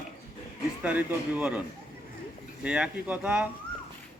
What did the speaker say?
বিস্তারিত বিবরণ। সেই একই কথা।